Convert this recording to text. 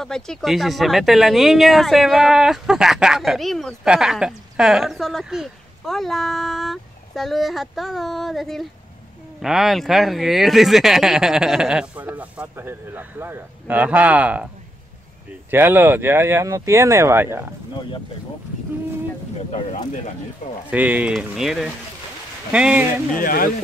Y si se mete la niña, se va. Nos herimos todas. Mejor solo aquí. Hola. Saludos a todos. Decirle. Ah, el cargue, dice. Ya paró las patas la plaga. Ajá. Sí. Ya no tiene, vaya. No, ya pegó. Ya está grande la milpa, va. Sí, mire. Mire, Ale.